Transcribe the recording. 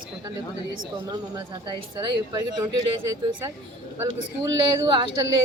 తీసుకుంటాం, లేకపోతే తీసుకోమని మమ్మల్ని సతాయిస్తారు. ఇప్పటికి 20 డేస్ అవుతుంది సార్. వాళ్ళకు స్కూల్ లేదు, హాస్టల్ లేదు.